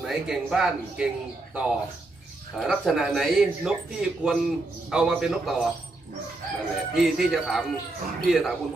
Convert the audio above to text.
ไหนเก่งบ้านเก่งต่อ ลักษณะไหนนกที่ควรเอามาเป็นนกต่อ นั่นแหละที่จะถามคุณ